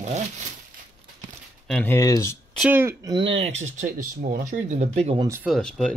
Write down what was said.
And here's two. Next, let's take the small one. I should really do the bigger ones first, but